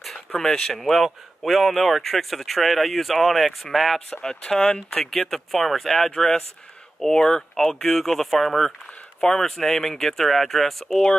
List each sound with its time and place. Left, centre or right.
0.3 s speech: centre
4.6 s speech: centre
5.0 s speech: centre